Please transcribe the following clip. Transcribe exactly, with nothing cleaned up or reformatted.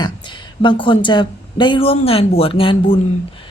บางคนจะได้ร่วมงานบวชงานบุญ